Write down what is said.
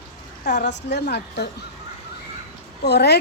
ടെറസിൽ നട്ട് കുറേ.